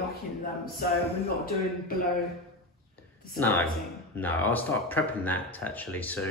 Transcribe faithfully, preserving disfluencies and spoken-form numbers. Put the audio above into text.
Locking them, so we're not doing below the No, skirting. no, I'll start prepping that actually soon.